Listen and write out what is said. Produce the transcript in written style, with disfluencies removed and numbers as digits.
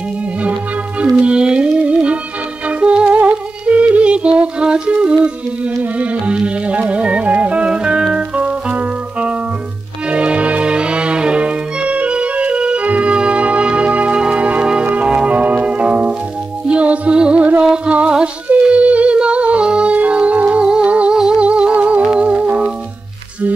네, 꼭 데리고 가주세요. 여수로 가시나요?